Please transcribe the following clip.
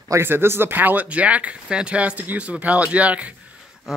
Like I said, this is a pallet jack. Fantastic use of a pallet jack.